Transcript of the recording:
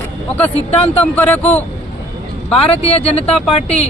ఒక సిద్ధాంతం కొరకు భారతీయ జనతా పార్టీ.